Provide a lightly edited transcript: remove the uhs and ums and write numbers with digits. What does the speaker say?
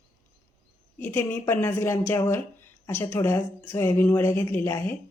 इथे मी 50 ग्रॅमच्या वर अशा थोड्या सोयाबीन वड्या घेतलेल्या आहे.